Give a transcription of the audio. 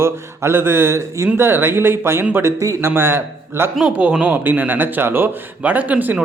அல்லது இந்த ரயிலை பயன்படுத்தி நம்ம லக்னோ போகணும் அப்படின்னு நினச்சாலோ வடக்கன்சினோட.